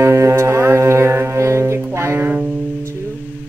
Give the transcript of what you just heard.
Guitar here and get quieter. 2.